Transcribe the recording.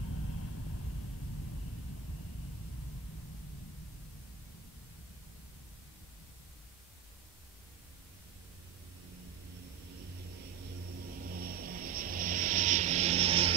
(no speech)